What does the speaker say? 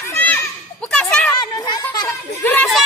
Bekasam.